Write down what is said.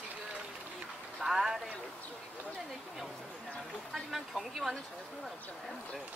지금 이 말의 목소리 톤에는 힘이 없습니다. 하지만 경기와는 전혀 상관없잖아요. 네.